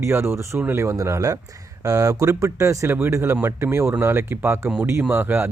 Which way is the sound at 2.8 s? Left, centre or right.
Right.